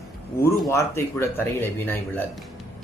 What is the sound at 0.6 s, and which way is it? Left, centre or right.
Speech, centre.